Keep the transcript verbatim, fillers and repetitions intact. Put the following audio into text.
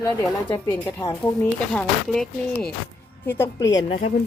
แล้วเดี๋ยวเราจะเปลี่ยนกระถางพวกนี้กระถางเล็กๆนี่ ที่ต้องเปลี่ยนนะคะ